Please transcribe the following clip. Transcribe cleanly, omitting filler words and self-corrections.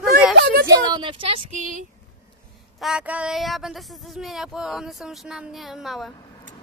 Zielone wczaszki. Tak, ale ja będę sobie to zmieniał, bo one są już na mnie małe.